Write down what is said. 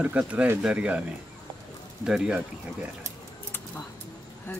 हर कतरा दरिया में दरिया की है गहराई। वाह, हर।